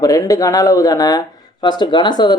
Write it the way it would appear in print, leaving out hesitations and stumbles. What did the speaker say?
இப்போ ரெண்டு கன அளவு தானே. ஃபஸ்ட்டு கனசதுர.